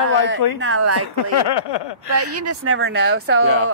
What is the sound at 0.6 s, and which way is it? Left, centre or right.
Speech, right.